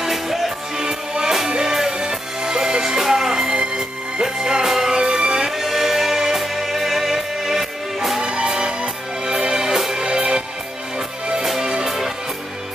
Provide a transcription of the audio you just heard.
He cut you and him, but the scar remains.